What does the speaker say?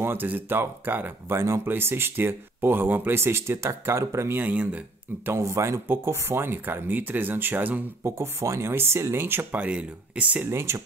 Contas e tal, cara, vai no OnePlus 6T. Porra, o OnePlus 6T tá caro para mim ainda. Então vai no Pocophone, cara, R$ 1.300 um Pocophone, é um excelente aparelho, excelente.